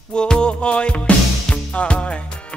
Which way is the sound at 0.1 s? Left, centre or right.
Left.